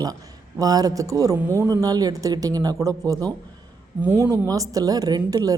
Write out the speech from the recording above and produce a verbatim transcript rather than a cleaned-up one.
வாரத்துக்கு ஒரு மூணு நாள் எடுத்துக்கிட்டிங்கன்னா கூட போதும். மூணு மாதத்தில் ரெண்டில்.